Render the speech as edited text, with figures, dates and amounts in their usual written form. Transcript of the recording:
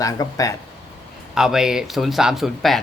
3กับ8เอาไป0308